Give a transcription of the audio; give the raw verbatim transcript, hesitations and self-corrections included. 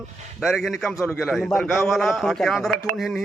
Direct ह्यांनी काम चालू केलं आहे. तर गावाला अख्ख्या आंध्रा ठेवून ह्यांनी.